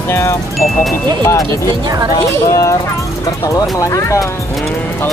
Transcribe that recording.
Ovovivipar, jadi bertelur melahirkan. Kalau